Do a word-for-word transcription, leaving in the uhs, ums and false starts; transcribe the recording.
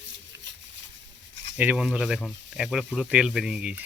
এই যে বন্ধুরা দেখুন, একবারে পুরো তেল বেরিয়ে গিয়েছে।